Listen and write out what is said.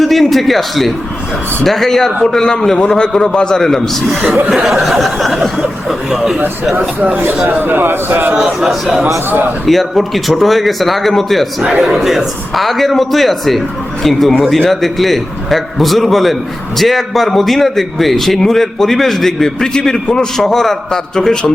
কিছুদিন থেকে আসলে ঢাকা এয়ারপোর্টে নামলে মনে হয় কোনো বাজারে নামছি। এয়ারপোর্ট কি ছোট হয়ে গেছে না আগের মতোই আছে? আগের মতোই আছে। কিন্তু মদিনা দেখলে, এক বুজুর্গ বলেন, যে একবার মদিনা দেখবে, সেই নূরের পরিবেশ দেখবে, পৃথিবীর কোন শহর আর তার চোখে।